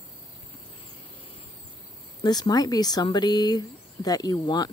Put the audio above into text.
This might be somebody that you want